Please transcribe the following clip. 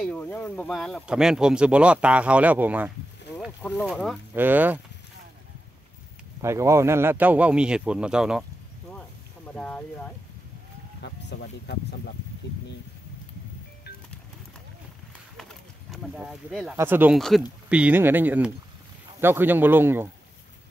อยู่เนี่ยมันประมาณละ ถ้าแม่นผมสิบ่รอดตาเขาแล้วผมฮะ โอ้ย คนหล่อเนาะ เออ ไผก็เว้านั่นแหละ เจ้าเว้ามีเหตุผลเนาะเจ้าเนาะ โอ้ย ธรรมดาดีหลาย ครับ สวัสดีครับ สำหรับคลิปนี้ ธรรมดาอยู่ได้ล่ะ อัสดงขึ้นปีนึงอะได้ยิน เจ้าคือยังบ่ลงอยู่